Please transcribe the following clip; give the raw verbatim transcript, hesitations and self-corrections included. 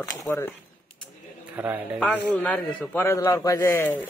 পরে পাগল মার গেছে। পরে দিল আর কয় যে।